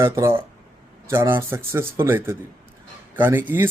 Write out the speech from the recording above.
యాత్ర చాలా సక్సెస్ఫుల్ అవుతుంది. కానీ ఈ